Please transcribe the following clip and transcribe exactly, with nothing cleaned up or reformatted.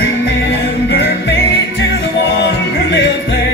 Remember me to the one who lived there.